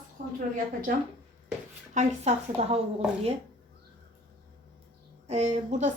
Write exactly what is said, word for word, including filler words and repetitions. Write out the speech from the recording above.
Kontrol yapacağım. Hangi saksı daha uygun diye. Ee, burada.